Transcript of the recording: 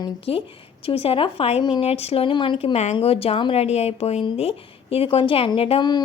చూసారా, 5 మినిట్స్లోనే మనకి mango jam ready అయిపోయింది. ఇది కొంచెం ఎండడం.